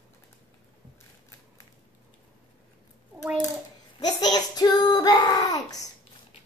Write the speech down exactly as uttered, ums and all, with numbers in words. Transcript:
Wait. This thing is two bags.